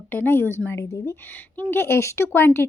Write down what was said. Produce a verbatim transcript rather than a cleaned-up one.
ಮೊಟ್ಟೆನ use ಮಾಡಿದ್ದೀವಿ. ನಿಮಗೆ ಎಷ್ಟು ಕ್ವಾಂಟಿಟಿ.